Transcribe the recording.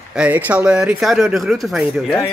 Hey, ik zal Ricardo de groeten van je doen, hè?